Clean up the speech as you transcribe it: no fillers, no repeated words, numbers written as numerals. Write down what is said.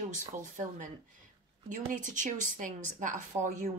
Choose fulfillment. You need to choose things that are for you.